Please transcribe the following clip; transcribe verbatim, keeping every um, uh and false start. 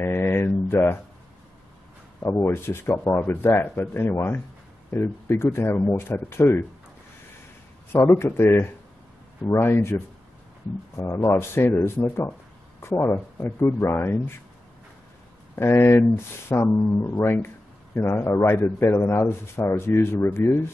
And uh, I've always just got by with that, but anyway, it'd be good to have a Morse Taper two. So I looked at their range of uh, live centers, and they've got quite a, a good range, and some rank, you know, are rated better than others as far as user reviews.